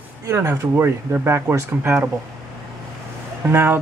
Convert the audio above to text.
You don't have to worry, they're backwards compatible. Now